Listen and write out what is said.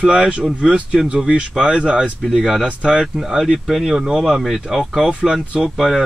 Fleisch und Würstchen sowie Speiseeis billiger. Das teilten Aldi, Penny und Norma mit. Auch Kaufland zog bei der